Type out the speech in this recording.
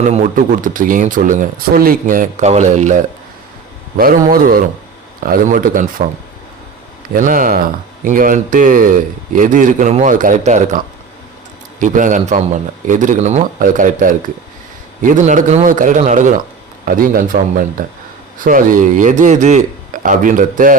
முட்டு கொடுத்துட்ருக்கீங்கன்னு சொல்லுங்கள், சொல்லிக்கங்க, கவலை இல்லை. வரும்போது வரும், அது மட்டும் கன்ஃபார்ம். ஏன்னா இங்கே வந்துட்டு எது இருக்கணுமோ அது கரெக்டாக இருக்கான். இப்போ தான் கன்ஃபார்ம் பண்ணேன், எது இருக்கணுமோ அது கரெக்டாக இருக்குது, எது நடக்கணுமோ அது கரெக்டாக நடக்குதான், அதையும் கன்ஃபார்ம் பண்ணிட்டேன். ஸோ அது எது எது அப்படின்றத.